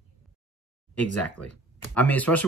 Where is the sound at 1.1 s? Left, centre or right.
Left.